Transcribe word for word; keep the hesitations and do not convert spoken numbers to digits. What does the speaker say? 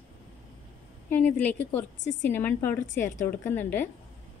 ഞാനിതിലേക്ക് കുറച്ച് cinnamon powder ചേർത്ത് കൊടുക്കുന്നുണ്ട്.